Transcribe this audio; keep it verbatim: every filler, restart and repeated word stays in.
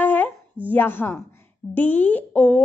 है यहाँ, D O.